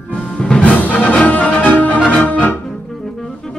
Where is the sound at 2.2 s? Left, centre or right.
Left.